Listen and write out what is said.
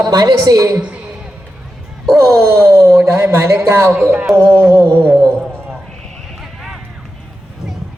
หมายเลข4โอ้ได้หมายเลข9โอ้